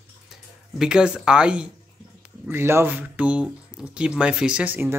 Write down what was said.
Because I love to keep my fishes in the